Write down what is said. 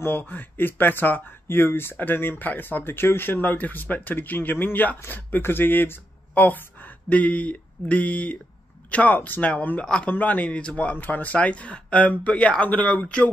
More is better used at an impact substitution. No disrespect to the Ginger Minja, because he is off the charts now. I'm up and running is what I'm trying to say. But yeah, I'm going to go with Jill.